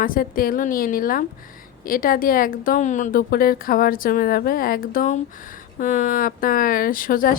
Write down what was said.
মাছের তেলও নিয়ে নিলাম। এটা দিয়ে একদম দুপুরের খাবার জমে যাবে, একদম আপনার সোজা।